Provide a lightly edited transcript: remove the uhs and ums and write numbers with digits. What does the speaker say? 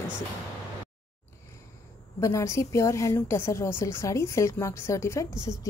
See. Banarsi pure handloom tussar raw silk saree, silk mark certified. This is